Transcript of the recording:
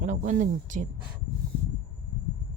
แล้วก็17